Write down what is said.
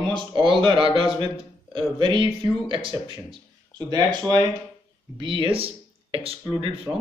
Almost all the ragas with very few exceptions. So that's why B is excluded from.